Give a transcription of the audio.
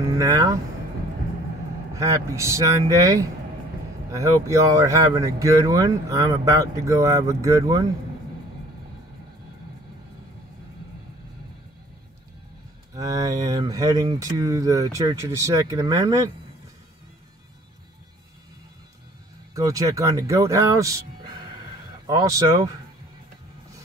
Now. Happy Sunday. I hope y'all are having a good one. I'm about to go have a good one. I am heading to the Church of the Second Amendment. Go check on the goat house. Also,